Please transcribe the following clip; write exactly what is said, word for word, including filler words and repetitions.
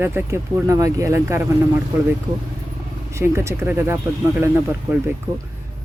ರಥಕ್ಕೆ ಪೂರ್ಣವಾಗಿ ಅಲಂಕಾರವನ್ನು ಮಾಡ್ಕೊಳ್ಬೇಕು. ಶಂಖಚಕ್ರ ಗದಾ ಪದ್ಮಗಳನ್ನು ಬರ್ಕೊಳ್ಬೇಕು.